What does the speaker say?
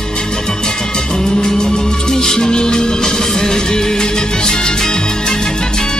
Und mich nie vergisst.